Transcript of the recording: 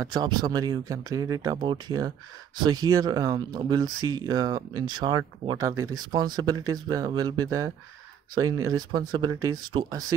Job summary, you can read it about here. So here we'll see in short what are the responsibilities will be there. So in responsibilities, to assist.